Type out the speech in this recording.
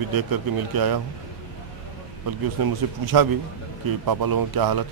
देख करके मिल के आया हूँ, बल्कि उसने मुझसे पूछा भी कि पापा लोगों की क्या हालत।